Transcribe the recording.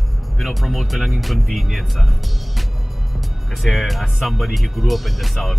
Pinopromote ko lang yung convenience, ah. Kasi as somebody who grew up in the South,